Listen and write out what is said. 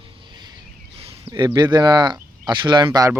এই বেদেনা আসলে আমি পারবো।